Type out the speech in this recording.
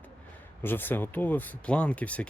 Вже все готове, планки всякі.